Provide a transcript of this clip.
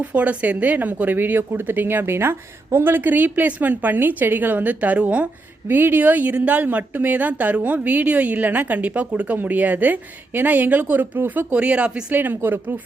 ப்ரூஃபோடு சேர்ந்து நமக்கு ஒரு வீடியோ கொடுத்துட்டீங்க அப்படின்னா உங்களுக்கு ரீப்ளேஸ்மெண்ட் பண்ணி செடிகளை வந்து தருவோம். வீடியோ இருந்தால் மட்டுமே தான் தருவோம். வீடியோ இல்லைன்னா கண்டிப்பாக கொடுக்க முடியாது. ஏன்னா எங்களுக்கு ஒரு ப்ரூஃபு, கொரியர் ஆஃபீஸ்லேயே நமக்கு ஒரு ப்ரூஃப்.